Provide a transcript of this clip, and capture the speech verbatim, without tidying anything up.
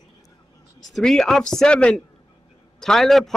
Three of seven. Tyler.